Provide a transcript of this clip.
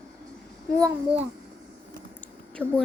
ม่วงม่วง ชมพู